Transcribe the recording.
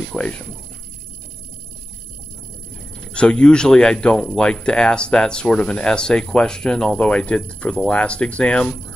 Equation. So usually I don't like to ask that sort of an essay question, although I did for the last exam.